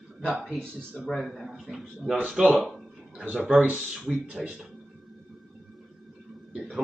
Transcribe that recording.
That piece is the roe there, I think. So. Now, the scallop has a very sweet taste. It comes